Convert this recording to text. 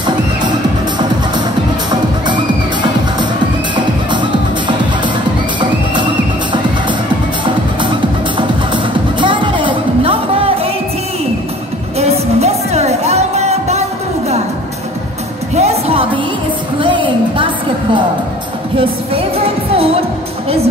Candidate number 18 is Mr. Elmer Bantugan. His hobby is playing basketball. His favorite food is